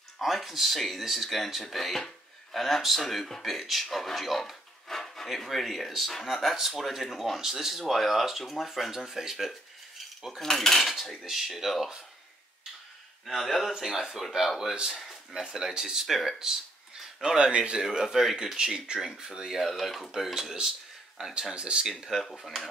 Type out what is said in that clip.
I can see this is going to be an absolute bitch of a job. It really is, and that's what I didn't want. So this is why I asked all my friends on Facebook, what can I use to take this shit off? Now the other thing I thought about was methylated spirits. Not only is it a very good cheap drink for the local boozers, and it turns their skin purple, funny enough.